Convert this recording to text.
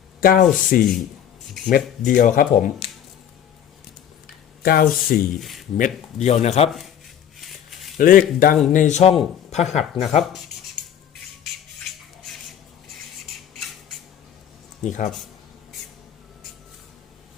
94 เม็ดเดียวครับผม 94 เม็ดเดียวนะครับ เลขดังในช่องพหัสนะครับ นี่ครับ